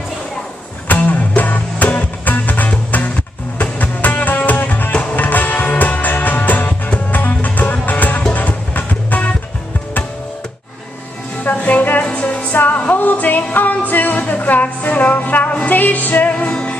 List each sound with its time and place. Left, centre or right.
0.8 s music: left
11.5 s music: left